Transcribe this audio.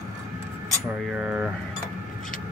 For your